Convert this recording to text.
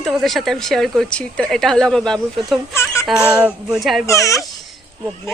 তোমাদের সাথে আমি শেয়ার করছি। তো এটা হলো আমার বাবুর প্রথম বোঝার বয়স মুভমেন্ট।